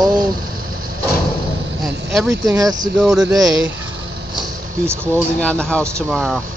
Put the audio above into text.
Old, and everything has to go today. He's closing on the house tomorrow.